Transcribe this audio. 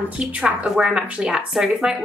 keep track of where I'm actually at. So if my